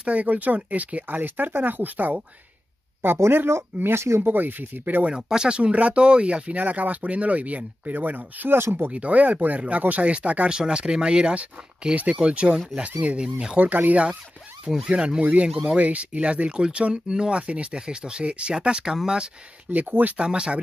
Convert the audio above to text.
Este colchón es que al estar tan ajustado, para ponerlo me ha sido un poco difícil, pero bueno, pasas un rato y al final acabas poniéndolo y bien. Pero bueno, sudas un poquito, al ponerlo. Una cosa a destacar son las cremalleras, que este colchón las tiene de mejor calidad, funcionan muy bien como veis, y las del colchón no hacen este gesto, se atascan más, le cuesta más abrir.